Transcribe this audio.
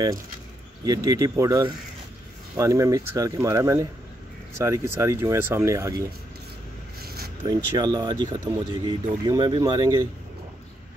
ये TT powder पानी में मिक्स करके मारा मैंने, सारी की सारी जुएँ सामने आ गई हैं। तो इंशाअल्लाह आज ही ख़त्म हो जाएगी। डॉगियों में भी मारेंगे।